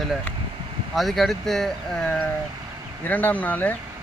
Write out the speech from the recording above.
அதுக்கடுத்து இரண்டாம் நாள்.